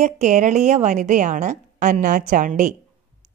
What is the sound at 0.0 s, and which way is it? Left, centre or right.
A woman's voice, right.